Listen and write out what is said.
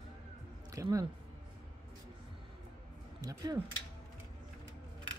Come on. Up here.